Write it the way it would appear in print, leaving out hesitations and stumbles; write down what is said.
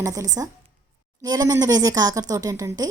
తెలుసా? నీళ్ళ మీద వేసే కాకర తోట ఏంటంటే.